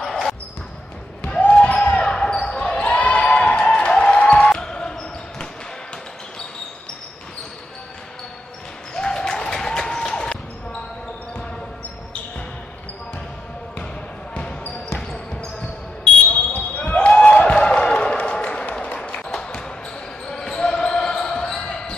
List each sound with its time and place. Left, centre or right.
0.0 s basketball bounce: centre
1.4 s basketball bounce: left
8.9 s basketball bounce: centre
14.3 s a sound: left
14.9 s basketball bounce: centre
16.3 s basketball bounce: left
16.7 s a sound: left
19.2 s basketball bounce: centre